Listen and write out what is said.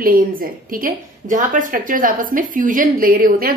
Planes हैं, ठीक है, जहां पर स्ट्रक्चर्स आपस में फ्यूजन ले रहे होते हैं।